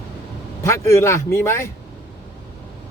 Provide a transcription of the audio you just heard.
พรรคอื่นล่ะ มีไหม